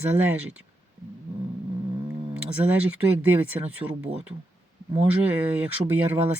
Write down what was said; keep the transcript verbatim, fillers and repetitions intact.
Залежить. М, Залежить, хто як дивиться на цю роботу. Може, е, якщо би я рвала.